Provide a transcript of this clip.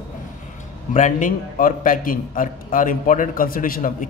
Branding और packing are important consideration of.